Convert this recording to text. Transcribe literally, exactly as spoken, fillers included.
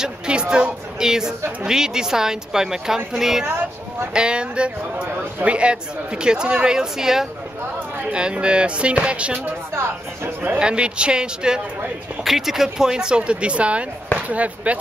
Pistol is redesigned by my company, and we add Picatinny rails here and uh, single action, and we changed the critical points of the design to have better.